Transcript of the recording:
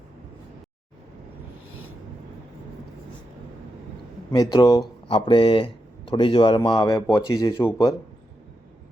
મિત્રો, આપણે થોડી જ વારમાં હવે પહોંચી જઈશું ઉપર.